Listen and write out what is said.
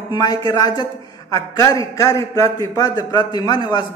माई के राजत, आ करि करि प्रतिपद प्रतिमन वस।